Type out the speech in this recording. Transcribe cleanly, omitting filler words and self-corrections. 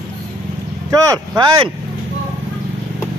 Cur, main.